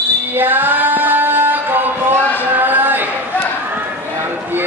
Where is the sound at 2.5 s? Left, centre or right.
Right.